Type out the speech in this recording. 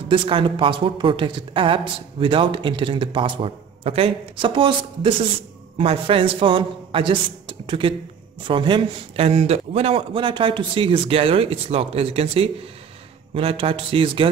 This kind of password protected apps without entering the password. Okay, suppose this is my friend's phone. I just took it from him, and when I try to see his gallery, it's locked. As you can see, when I try to see his gallery,